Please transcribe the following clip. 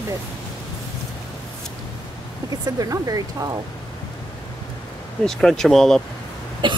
But like I said, they're not very tall. They scrunch them all up.